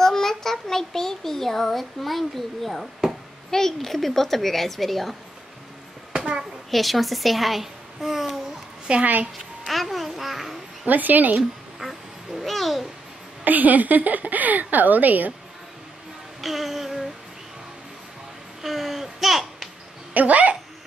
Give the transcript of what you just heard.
Don't mess up my video. It's my video. Hey, it could be both of your guys' video. Mama. Here, she wants to say hi. Hi. Say hi. What's your name? Rain. How old are you? 6. What?